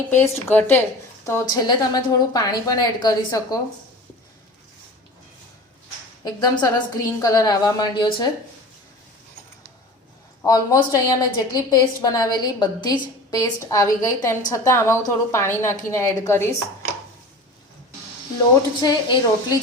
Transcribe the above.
Paste ઘટે તો છેલ્લે તમે થોડું પાણી પણ એડ કરી શકો. એકદમ સરસ ગ્રીન કલર આવવા માંડ્યો છે. ઓલમોસ્ટ અહીંયા મેં જેટલી પેસ્ટ બનાવેલી બધી જ પેસ્ટ આવી ગઈ, તેમ છતાં આમાં હું થોડું પાણી નાખીને એડ કરીશ. લોટ છે એ રોટલી.